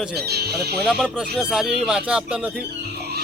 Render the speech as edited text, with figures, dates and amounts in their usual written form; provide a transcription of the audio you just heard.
છે અને કોઈના પણ પ્રશ્ન સારી એવી વાચા આપતા નથી.